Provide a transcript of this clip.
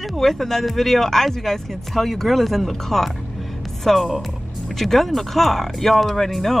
With another video. As you guys can tell, your girl is in the car. So with your girl in the car, y'all already know.